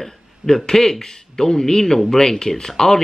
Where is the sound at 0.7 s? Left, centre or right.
Left.